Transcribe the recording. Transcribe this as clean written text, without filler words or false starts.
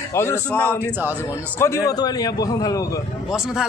हजुर, सुन्दा ठिक छ, हजुर भन्नुहोस्। कति भयो तपाईँले यहाँ बस्न थाल्नुभएको? बस्न।